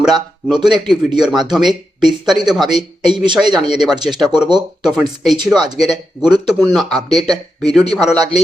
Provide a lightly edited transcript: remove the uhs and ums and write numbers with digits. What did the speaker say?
আমরা নতুন একটি ভিডিওর মাধ্যমে বিস্তারিতভাবে এই বিষয়ে জানিয়ে দেওয়ার চেষ্টা করব। তো ফ্রেন্ডস, এই ছিল আজকের গুরুত্বপূর্ণ আপডেট। ভিডিওটি ভালো লাগলে